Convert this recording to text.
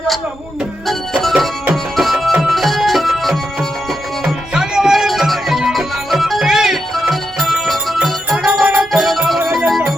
எல்லாம் உண்டு. சகவரம்.